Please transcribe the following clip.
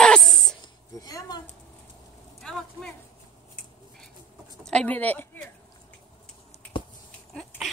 Yes! Emma, Emma, come here. I did it. Up here.